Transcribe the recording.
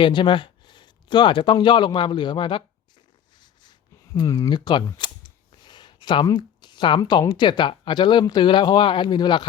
ใช่ไหม ก็อาจจะต้องย่อลงมาเหลือมาสัก นึกก่อน3327อ่ะ อาจจะเริ่มซื้อแล้วเพราะว่าแอดมินราคา